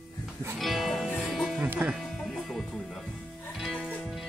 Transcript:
These go to 11.